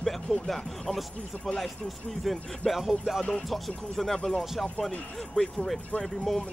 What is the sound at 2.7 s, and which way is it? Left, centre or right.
Music, centre.